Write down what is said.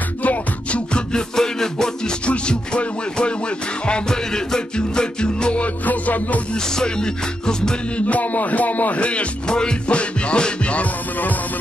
Thought you could get faded, but these streets you play with, I made it. Thank you, Lord, cause I know you saved me. Cause many mama hands pray, baby, baby.